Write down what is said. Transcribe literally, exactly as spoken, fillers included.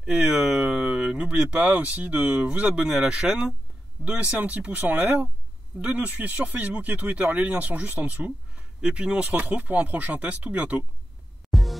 Et euh, n'oubliez pas aussi de vous abonner à la chaîne, de laisser un petit pouce en l'air, de nous suivre sur Facebook et Twitter, les liens sont juste en dessous. Et puis nous on se retrouve pour un prochain test tout bientôt.